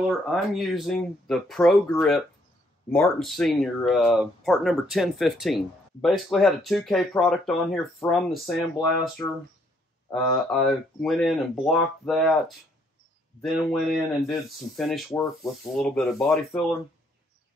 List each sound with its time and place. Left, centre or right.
0.3 s speech: centre